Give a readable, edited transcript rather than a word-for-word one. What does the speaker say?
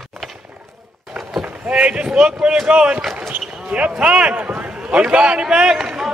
Hey, just look where they're going. Yep, time. On your back. On your back.